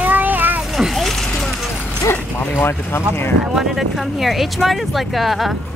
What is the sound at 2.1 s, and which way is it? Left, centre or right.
Speech, left.